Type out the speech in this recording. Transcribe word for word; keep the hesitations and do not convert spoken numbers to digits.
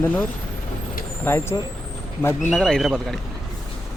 ಸಿಂಧನೂರು, ರಾಯಚೂರು, ಮಹಬೂಬ್ ನಗರ, ಹೈದ್ರಾಬಾದ್ ಗಾಡಿ.